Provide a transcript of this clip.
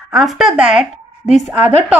After that, this other